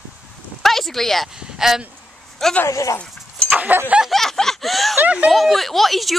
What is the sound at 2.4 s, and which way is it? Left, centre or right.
Speech, centre.